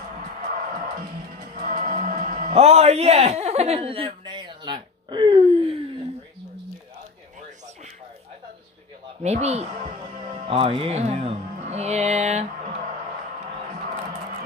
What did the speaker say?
Oh, yeah! Maybe. Oh, yeah. Yeah.